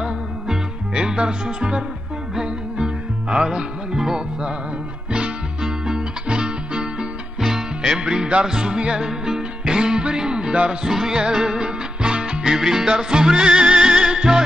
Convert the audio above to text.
En dar sus perfumes a las mariposas, en brindar su miel, en brindar su miel y brindar su brillo.